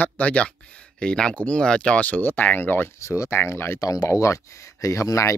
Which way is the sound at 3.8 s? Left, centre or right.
Left.